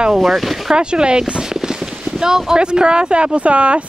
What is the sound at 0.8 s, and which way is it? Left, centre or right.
Speech, right.